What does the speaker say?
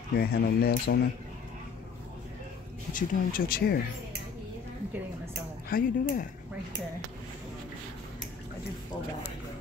You ain't had no nails on there? What you doing with your chair? I'm getting a massage. How you do that? Right there. I do full back.